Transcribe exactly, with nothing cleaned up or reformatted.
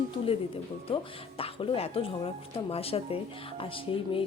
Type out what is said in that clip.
তুলে দিতে বলতো, তাহলেও এত ঝগড়া করতাম মার সাথে। আর সেই মেয়ে।